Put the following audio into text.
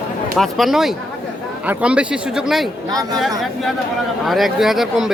55ই? আর কম বেশি সুযোগ নাই? আর 1-2 হাজার কমবে।